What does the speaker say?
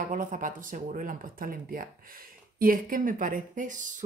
Con los zapatos seguro y la han puesto a limpiar. Y es que me parece